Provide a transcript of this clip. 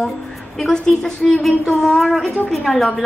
Because Tita's leaving tomorrow. It's okay na, love.